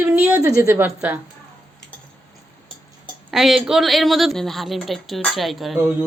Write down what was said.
নিয়েও তো যেতে পারতা। এর মধ্যে হালিমটা একটু ট্রাই করেন।